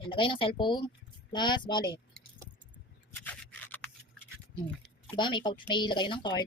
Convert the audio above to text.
Yan, lagay ng cellphone plus wallet. Diba? May pouch, may lagay ng card.